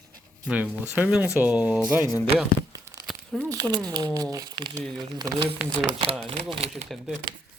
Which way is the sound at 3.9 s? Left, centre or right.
Right.